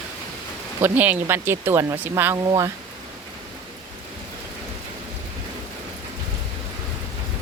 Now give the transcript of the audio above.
ฝนแห้งอยู่บ้านเจตวนว่าสิมาเอางัว